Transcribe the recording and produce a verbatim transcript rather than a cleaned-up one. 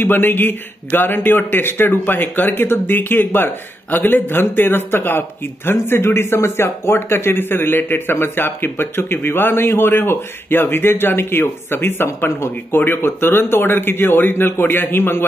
बनेगी, गारंटी और टेस्टेड उपाय है, करके तो देखिए एक बार। अगले धनतेरस तक आपकी धन से जुड़ी समस्या, कोर्ट कचहरी से रिलेटेड समस्या, आपके बच्चों के विवाह नहीं हो रहे हो या विदेश जाने के योग सभी संपन्न होगी। कोडियों को तुरंत ऑर्डर कीजिए, ओरिजिनल कोडियां ही मंगवा।